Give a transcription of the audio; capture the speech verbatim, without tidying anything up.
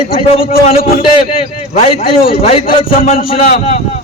రైతు ప్రభుత్వం అనుకుంటే రైతు రైతులకు సంబంధించిన.